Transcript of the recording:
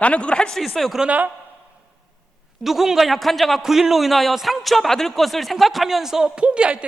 나는 그걸 할 수 있어요. 그러나 누군가 약한 자가 그 일로 인하여 상처받을 것을 생각하면서 포기할 때.